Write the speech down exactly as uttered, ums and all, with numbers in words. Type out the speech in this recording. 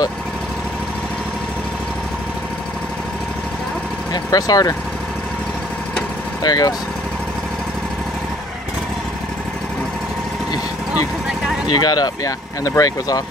Yeah, press harder. There it goes. You, you, you got up, yeah, and the brake was off.